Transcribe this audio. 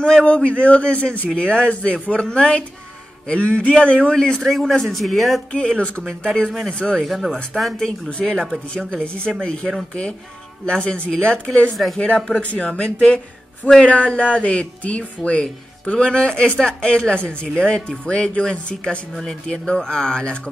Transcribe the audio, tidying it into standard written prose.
Nuevo video de sensibilidades de Fortnite. El día de hoy les traigo una sensibilidad que en los comentarios me han estado dejando bastante. Inclusive la petición que les hice me dijeron que la sensibilidad que les trajera próximamente fuera la de Tfue. Pues bueno, esta es la sensibilidad de Tfue. Yo en sí casi no le entiendo a las